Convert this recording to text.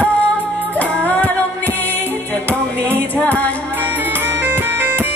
คารมนี้จะต้องมีฉัน